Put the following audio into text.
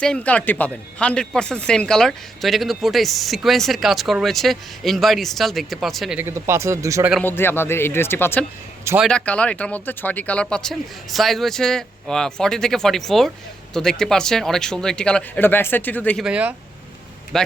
Same কালারটি পাবেন, 100% same colour. তো এটা কিন্তু পুরোটাই সিকোয়েন্সের কাজ করা রয়েছে, ইনভাইট স্টাইল দেখতে পাচ্ছেন। এটা কিন্তু 5200 টাকার মধ্যে আপনাদের এই ড্রেসটি পাচ্ছেন। ছয়টা কালার, এটার মধ্যে ছয়টি কালার পাচ্ছেন। সাইজ রয়েছে 40 থেকে 44। তো দেখতে পাচ্ছেন অনেক সুন্দর একটি কালার। এটা ব্যাক সাইডটি একটু দেখি ভাইয়া। ব্যাক।